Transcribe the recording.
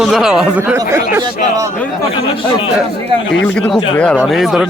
এগুলো কিন্তু খুব রেয়ার, মানে এই ধরনের।